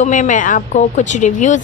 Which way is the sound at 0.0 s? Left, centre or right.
Left.